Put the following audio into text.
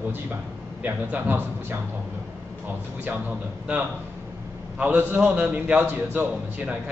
国际版两个账号是不相通的，哦，是不相通的。那好了之后呢，您了解了之后，我们先来看。